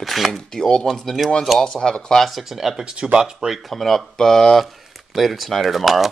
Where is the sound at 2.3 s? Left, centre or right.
Centre.